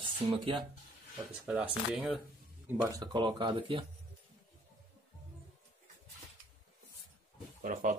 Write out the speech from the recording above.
De cima aqui, ó. Falta esse pedacinho aqui ainda. Embaixo tá colocado aqui, ó. Agora falta.